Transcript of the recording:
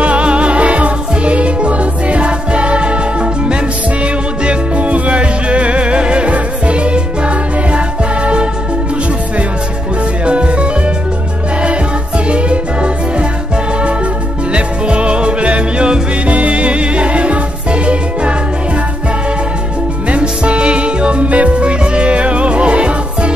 Fè yon ti koze avè l. Menm si ou dekouraje. Fè yon ti pale avè l. Toujou fè yon ti koze avè l. Fè yon ti koze avè l. Lè pwoblèm yo vini. Fè yon ti pale avè l. Menm si yo meprize w. Fè yon ti.